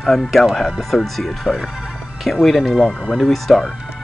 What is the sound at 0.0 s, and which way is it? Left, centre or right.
Speech, centre.